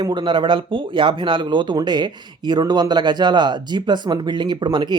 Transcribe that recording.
3.5 వెడల్పు, 54 లోతు ఉండే ఈ 200 గజాల G+1 building ఇప్పుడు మనకి.